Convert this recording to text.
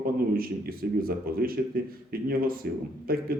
Пануючим і собі запозичити від нього силу. Так.